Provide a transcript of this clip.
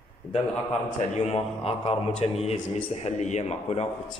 إذا العقار نتاع اليوم عقار متميز، مساحة اللي هي معقولة.